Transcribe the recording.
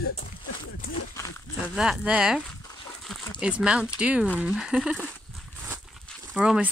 So that there is Mount Doom. We're almost